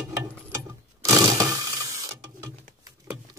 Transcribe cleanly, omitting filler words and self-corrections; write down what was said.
(no speech)